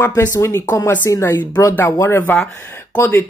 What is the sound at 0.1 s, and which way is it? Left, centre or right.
Speech, left.